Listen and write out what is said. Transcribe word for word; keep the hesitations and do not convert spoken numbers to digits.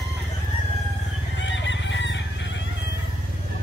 (no speech)